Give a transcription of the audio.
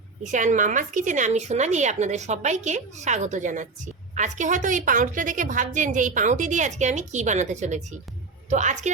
ঈশান মামাস কিচেনে আমি সোনালি আপনাদের সবাইকে স্বাগত জানাচ্ছি। আজকে হয়তো এই পাউরুটিটা দেখে ভাবছেন যে এই পাউরুটি দিয়ে আজকে আমি কি বানাতে চলেছি। তো আজকে